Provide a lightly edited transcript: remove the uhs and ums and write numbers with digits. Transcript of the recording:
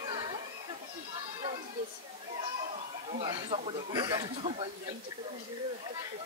Не, не заходит, он.